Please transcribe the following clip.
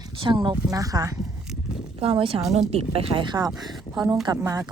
ช่างนกนะคะ เพราะเมื่อเช้านุ่นติดไปขายข้าวพอนุ่นกลับมา